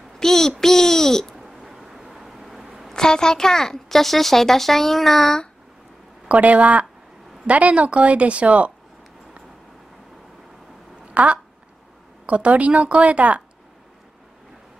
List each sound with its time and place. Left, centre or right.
0.2 s speech: centre
1.3 s a sound: centre
2.9 s speech: centre
6.2 s a woman's voice: right
11.2 s a woman's voice: right